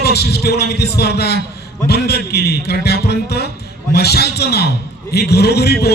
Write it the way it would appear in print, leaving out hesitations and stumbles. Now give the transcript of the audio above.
बक्षीस ठेवून आम्ही ती स्पर्धा बंद केली, कारण त्यापर्यंत मशालचं नाव हे घरोघरी.